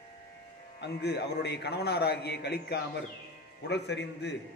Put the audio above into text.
அங்கு அவருடைய கணவனாராகிய கலிக்காமர் உடல் சரிந்து